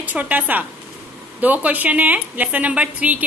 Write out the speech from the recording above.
छोटा सा दो क्वेश्चन है लेसन नंबर 3 के।